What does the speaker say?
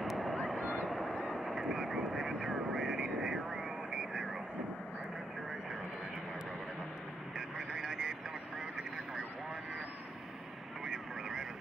5 Bravo Lima, turn right heading 080. Right turn 080, Citation 5 Bravo Lima. Yeah, 2398, Potomac approach, expect runway 1. What would you prefer, the right or the